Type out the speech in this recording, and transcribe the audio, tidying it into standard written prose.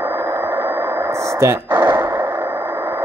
Step.